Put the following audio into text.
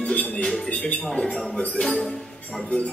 저는 이렇게 실천하고 있다는 것에 대해서 정말 뿌듯합니다.